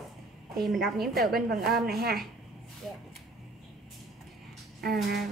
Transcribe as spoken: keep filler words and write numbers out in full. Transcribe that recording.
Thì mình đọc những từ bên phần ôm này ha. Dạ. À,